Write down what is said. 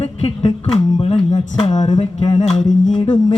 കിട്ട് കുമ്പളങ്ങ ചാറ് വെക്കാൻ അരിഞ്ഞിടുന്നേ.